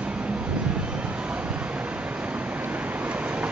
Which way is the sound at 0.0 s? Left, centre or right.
Right.